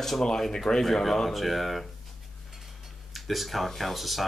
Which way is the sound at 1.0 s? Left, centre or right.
Centre.